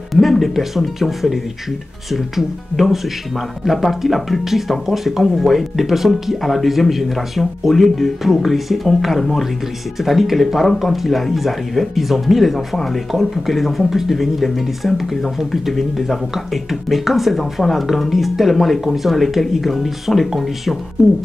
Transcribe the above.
Même des personnes qui ont fait des études se retrouvent dans ce schéma-là. La partie la plus triste encore, c'est quand vous voyez des personnes qui, à la deuxième génération, au lieu de progresser, ont carrément régressé. C'est-à-dire que les parents, quand ils arrivaient, ils ont mis les enfants à l'école pour que les enfants puissent devenir des médecins, pour que les enfants puissent devenir des avocats et tout. Mais quand ces enfants-là grandissent, tellement les conditions dans lesquelles ils grandissent sont des conditions où